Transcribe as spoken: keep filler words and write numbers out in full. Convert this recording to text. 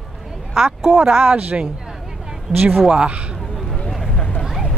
A coragem de voar.